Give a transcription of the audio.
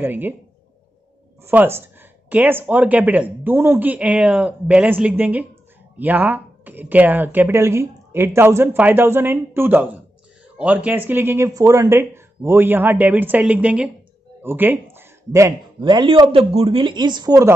करेंगे। First cash और capital दोनों की बैलेंस लिख देंगे। यहाँ कैपिटल की 8,000, 5,000 एंड 2,000 और कैश की लिखेंगे 400, वो यहाँ डेबिट साइड लिख देंगे। Okay, then value of the goodwill is 4,000।